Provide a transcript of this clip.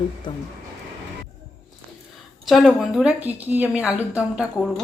দম। চলো বন্ধুরা, কি কি আমি আলুর দমটা করব।